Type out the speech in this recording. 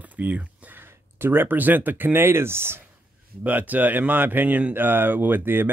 Few to represent the Canadas. But in my opinion, with the